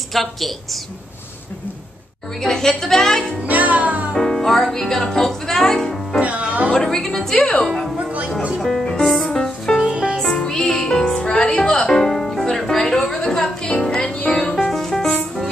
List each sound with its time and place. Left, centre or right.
0.1 s a woman's voice: centre
2.4 s speech: centre
3.4 s music: right
4.1 s music: centre
6.2 s music: right
6.7 s speech: centre
7.3 s a woman's voice: left
8.5 s speech: centre
8.8 s music: centre
9.8 s music: right
10.1 s music: centre